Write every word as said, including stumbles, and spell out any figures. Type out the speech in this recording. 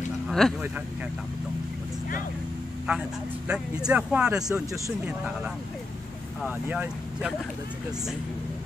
啊，因为他你看打不动，我知道，他很来，你在画的时候你就顺便打了，啊，你要要打的这个师傅。